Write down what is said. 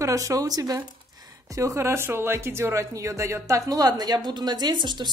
Хорошо у тебя? Все хорошо, Лаки дёру от нее дает. Так, ну ладно, я буду надеяться, что